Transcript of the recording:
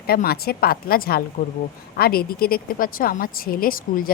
একটা মাছের পাতলা ঝাল করব। আর এদিকে দেখতে পাচ্ছ আমার ছেলে স্কুল।